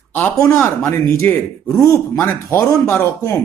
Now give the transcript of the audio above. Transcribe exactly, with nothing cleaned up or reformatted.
আপনার মানে নিজের, রূপ মানে ধরন বা রকম।